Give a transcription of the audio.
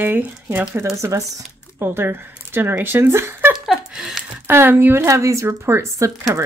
You know, for those of us older generations, you would have these report slipcover.